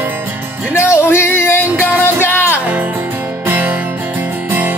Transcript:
You know he ain't gonna die.